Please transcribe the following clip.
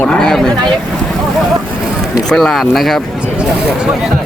ดนะครับนี่ บั้งไฟล้านนะครับ